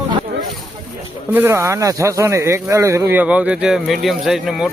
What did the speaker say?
મિત્રો, આના 641 રૂપિયા ભાવ થયો છે. મીડિયમ સાઇઝને મોટા.